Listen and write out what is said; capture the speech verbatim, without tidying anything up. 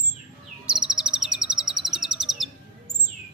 (no speech)